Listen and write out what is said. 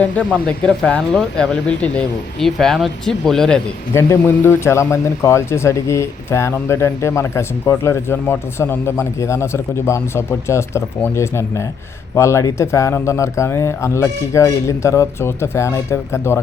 అంటే మన దగ్గర ఫ్యాన్లు అవైలబిలిటీ లేవు. ఈ ఫ్యాన్ వచ్చి బొలెరో అది. ఎందుకంటే ముందు చాలా మందిని కాల్ చేసి అడిగి ఫ్యాన్ ఉందంటే మన కసింకోటలో రిజ్వాన్ మోటార్స్ అని ఉంది, మనకి ఏదైనా సరే కొంచెం బాగా సపోర్ట్ చేస్తారు ఫోన్ చేసిన వెంటనే. వాళ్ళని అడిగితే ఫ్యాన్ ఉందన్నారు, కానీ అన్లక్కీగా వెళ్ళిన తర్వాత చూస్తే ఫ్యాన్ అయితే.